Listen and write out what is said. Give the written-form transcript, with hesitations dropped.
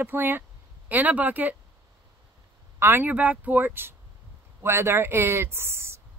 Plant in a bucket on your back porch, whether it's